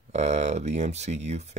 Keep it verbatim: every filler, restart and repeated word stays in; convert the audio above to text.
Uh, the M C U